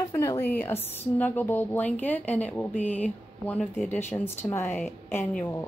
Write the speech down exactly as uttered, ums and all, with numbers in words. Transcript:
Definitely a snuggable blanket, and it will be one of the additions to my annual